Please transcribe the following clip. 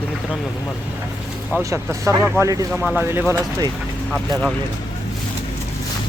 मित्रांनो, तुम्हाला पाहू शकता, सर्व क्वालिटीचा माल अवेलेबल असतोय आपल्या गावलेला.